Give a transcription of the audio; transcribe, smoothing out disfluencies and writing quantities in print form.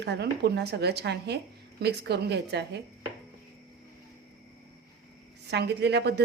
घालून पुन्हा सगळं छान हे मिक्स करून घ्यायचं आहे. सांगितलेल्या पद्धतीने.